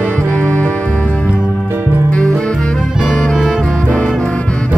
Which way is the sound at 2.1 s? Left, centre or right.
Left.